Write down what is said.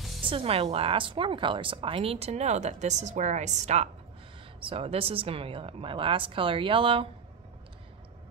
This is my last warm color, so I need to know that this is where I stop. So this is going to be my last color, yellow.